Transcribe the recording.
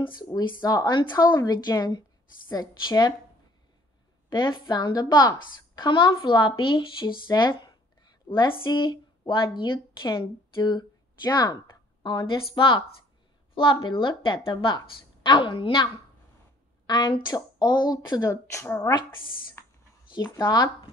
We saw on television, said Chip. Biff found a box. "Come on, Floppy," she said. "Let's see what you can do. Jump on this box." Floppy looked at the box. "Oh no, I'm too old to do tricks," he thought.